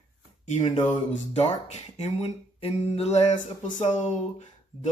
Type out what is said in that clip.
Even though it was dark in the last episode,